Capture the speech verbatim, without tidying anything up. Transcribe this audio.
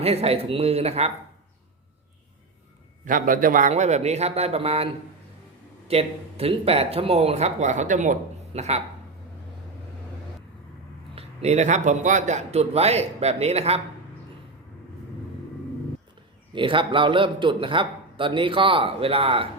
ให้ใส่ถุงมือนะครับ ครับเราจะวางไว้แบบนี้ครับได้ประมาณ เจ็ดถึงแปด ชั่วโมงนะครับ กว่าเขาจะหมดนะครับ นี่นะครับ ผมก็จะจุดไว้แบบนี้นะครับ นี่ครับเราเริ่มจุดนะครับ ตอนนี้ก็เวลา